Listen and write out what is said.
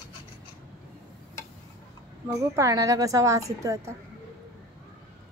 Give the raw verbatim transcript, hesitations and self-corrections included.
बघू पाण्याला कसा वास येतो आता.